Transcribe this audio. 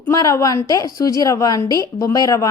ఉప్మా రవ్వ అంటే సూజీ రవ్వ అండి, బొంబాయి రవ్వ.